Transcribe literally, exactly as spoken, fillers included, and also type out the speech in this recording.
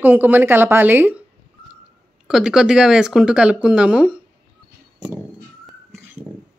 కుంకుమని కలపాలి. కొద్ది కొద్దిగా వేసుకుంటూ కలుపుకుందాము.